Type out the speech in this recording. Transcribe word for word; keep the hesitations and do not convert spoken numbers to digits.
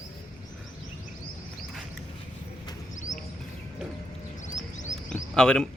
അവരും.